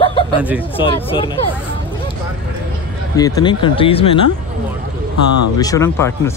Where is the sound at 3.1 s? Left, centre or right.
Centre.